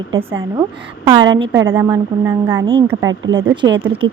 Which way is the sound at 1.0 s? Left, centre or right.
Centre.